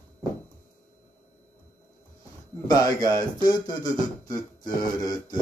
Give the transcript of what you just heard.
Bye, guys.